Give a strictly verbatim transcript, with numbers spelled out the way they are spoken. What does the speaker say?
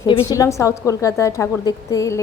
ভেবেছিলাম সাউথ কলকাতায় ঠাকুর দেখতে এলে।